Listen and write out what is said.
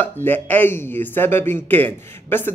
لأي سبب كان. بس.